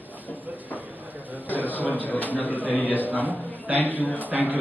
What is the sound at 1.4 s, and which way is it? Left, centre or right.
A man's voice, left.